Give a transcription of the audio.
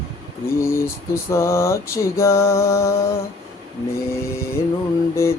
క్రీస్తు సాక్షిగా నేనుండే.